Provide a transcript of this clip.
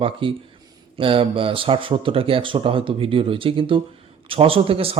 বাকি 60-70টা কি 100টা হয়তো ভিডিও রয়েছে, কিন্তু 600 থেকে